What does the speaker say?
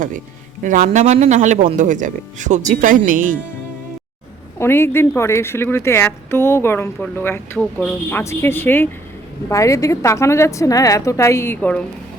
হবে, রান্না বান্না না হলে বন্ধ হয়ে যাবে, সবজি প্রায় নেই। অনেক দিন পরে শিলিগুড়িতে এত গরম পড়লো, এত গরম আজকে, সেই বাইরের দিকে তাকানো যাচ্ছে না, এতটাই গরম।